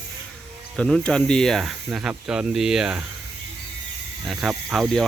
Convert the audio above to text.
ตัวนู้นจอห์นเดียนะครับจอห์นเดีย นะครับเพลาเดียว